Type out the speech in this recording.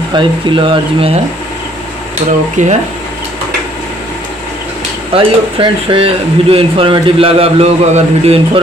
5 kilo hertz में है, पूरा ओके है। I hope friends video informative लगा आप लोगों को। अगर वीडियो।